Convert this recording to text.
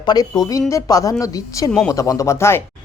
ব্যাপারে প্রবীণদের প্রাধান্য দিচ্ছেন মমতা বন্দ্যোপাধ্যায়।